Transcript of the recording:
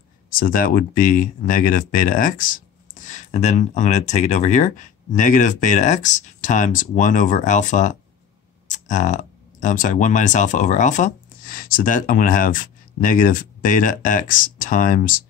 So that would be negative beta x. And then I'm going to take it over here. Negative beta x times 1 over alpha, I'm sorry, 1 minus alpha over alpha. So that I'm going to have negative beta x times